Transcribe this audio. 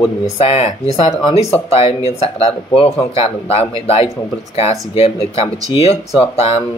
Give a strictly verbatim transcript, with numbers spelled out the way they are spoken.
បួនវិញ្ញាសា។ វិញ្ញាសាទាំងអស់នេះសុទ្ធតែមានសក្តានុពលក្នុងការដណ្ដើមមេដាយក្នុងព្រឹត្តិការណ៍ SEA Games នៅកម្ពុជា ស្របតាម